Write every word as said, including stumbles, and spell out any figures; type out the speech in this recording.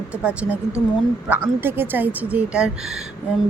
করতে পারছি না, কিন্তু মন প্রাণ থেকে চাইছি যে এটার।